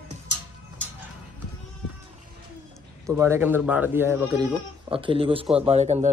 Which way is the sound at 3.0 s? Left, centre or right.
Centre.